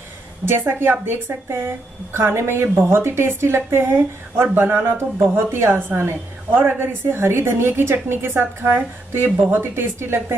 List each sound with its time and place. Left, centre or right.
0.5 s a woman's voice: right